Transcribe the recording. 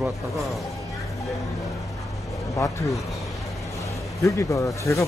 왔다가 마트, 여기가 제가.